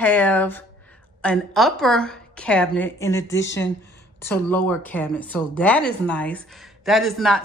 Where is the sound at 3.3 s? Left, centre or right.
Left.